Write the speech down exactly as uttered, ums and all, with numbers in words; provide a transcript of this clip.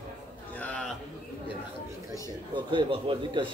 Ja, wir machen Nickerchen. Okay, mach mal Nickerchen.